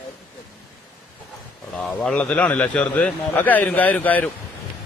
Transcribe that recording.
എടാ, വെള്ളത്തിലാണല്ലേ ചെറുത്. ആ കയറും കയറും കയറും.